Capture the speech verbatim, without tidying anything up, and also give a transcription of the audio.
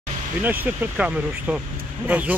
Vi nećete pred kameru, što razumem.